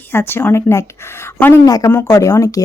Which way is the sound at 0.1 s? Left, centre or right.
Left.